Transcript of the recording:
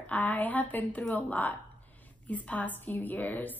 I have been through a lot these past few years.